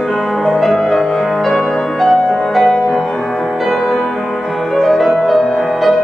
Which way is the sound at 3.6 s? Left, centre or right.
Centre.